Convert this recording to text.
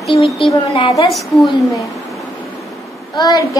Activity में बनाया था स्कूल में। और।